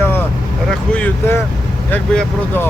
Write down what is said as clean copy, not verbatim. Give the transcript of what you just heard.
Я рахую те, як би я продав.